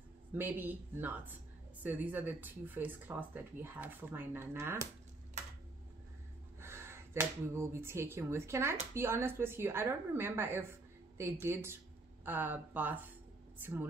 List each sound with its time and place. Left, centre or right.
0.3 s speech: centre
6.6 s speech: centre